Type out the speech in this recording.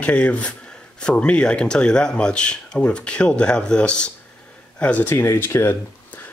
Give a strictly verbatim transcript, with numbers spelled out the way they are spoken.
Cave for me, I can tell you that much. I would have killed to have this as a teenage kid.